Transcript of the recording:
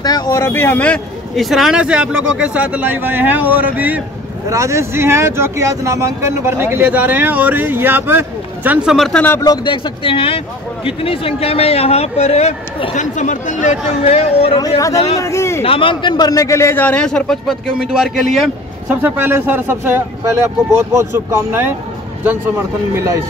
और अभी हमें इसराना से आप लोगों के साथ लाइव आए हैं और अभी राजेश जी हैं जो कि आज नामांकन भरने के लिए जा रहे हैं। और ये आप जन समर्थन आप लोग देख सकते हैं कितनी संख्या में यहाँ पर जन समर्थन लेते हुए और अभी अपना नामांकन भरने के लिए जा रहे हैं सरपंच पद के उम्मीदवार के लिए। सबसे पहले सर, सबसे पहले आपको बहुत बहुत शुभकामनाएं, जन समर्थन मिला इस।